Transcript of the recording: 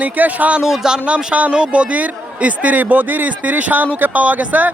শাহানু, যার নাম শাহানু, বদির স্ত্রী শাহানুকে পাওয়া গেছে।